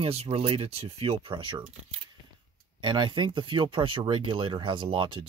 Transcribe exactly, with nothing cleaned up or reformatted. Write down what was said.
Is related to fuel pressure. And I think the fuel pressure regulator has a lot to